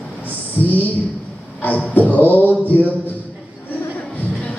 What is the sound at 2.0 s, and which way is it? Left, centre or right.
Speech, left.